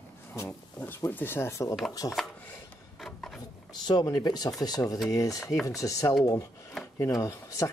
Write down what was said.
Right, let's whip this air filter box off. So many bits off this over the years, even to sell one, you know,